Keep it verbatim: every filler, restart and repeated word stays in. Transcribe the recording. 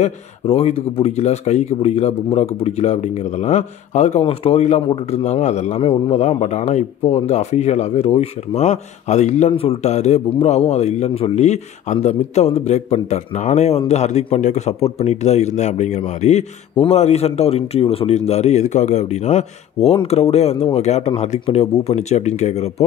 ரோஹித்துக்கு பிடிக்கல, ஸ்கைக்கு பிடிக்கல, பும்ராக்கு பிடிக்கல அப்படிங்கிறதெல்லாம் அதுக்கு அவங்க ஸ்டோரிலாம் போட்டுட்டு இருந்தாங்க. அதெல்லாமே உண்மைதான். பட் ஆனால் இப்போ வந்து அஃபீஷியலாகவே ரோஹித் சர்மா அதை இல்லைன்னு சொல்லிட்டாரு, பும்ராவும் அதை இல்லைன்னு சொல்லி அந்த மித்தை வந்து பிரேக் பண்ணிட்டார். நானே வந்து ஹர்திக் பாண்டியாவுக்கு சப்போர்ட் பண்ணிட்டு தான் இருந்தேன் அப்படிங்கிற மாதிரி பும்ரா ரீசெண்டாக ஒரு இன்டர்வியூவில் சொல்லியிருந்தார். எதுக்காக அப்படின்னா ஓன் க்ரௌடே வந்து உங்கள் கேப்டன் ஹர்திக் பாண்டியா பூ பண்ணிச்சு அப்படின்னு கேட்குறப்போ.